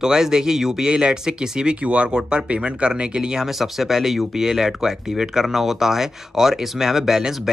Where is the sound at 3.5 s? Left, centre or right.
Centre.